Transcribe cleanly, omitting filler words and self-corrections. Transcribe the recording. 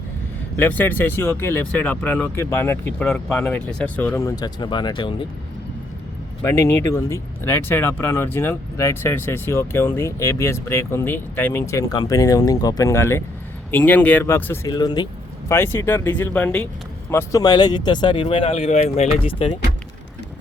Left side chassis okay, left side apron okay. బానట్కి ఇప్పటివరకు పాన పెట్టలేదు సార్, షోరూమ్ నుంచి వచ్చిన బానటే ఉంది. బండి నీట్గా ఉంది. Right side apron original, right side chassis okay ఉంది. ఏబిఎస్ బ్రేక్ ఉంది. టైమింగ్ చైన్ కంపెనీదే ఉంది, ఇంక ఓపెన్ కాలే. Engine gear box సిల్ ఉంది. 5 సీటర్ డీజిల్ బండి, మస్తు మైలేజ్ ఇస్తుంది సార్. 24-25 మైలేజ్ ఇస్తుంది.